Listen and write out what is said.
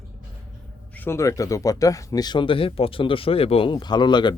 সুন্দর একটা দোপাট্টা, নিঃসন্দেহে পছন্দসই এবং ভালো লাগার।